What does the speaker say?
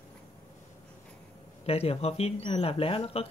แล้วเดี๋ยวพอพี่นินหลับแล้วเราก็